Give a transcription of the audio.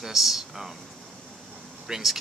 Brings.